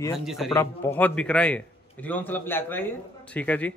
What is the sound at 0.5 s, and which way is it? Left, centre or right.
A man's voice, centre.